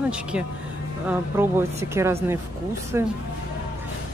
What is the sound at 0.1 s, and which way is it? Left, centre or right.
Speech, centre.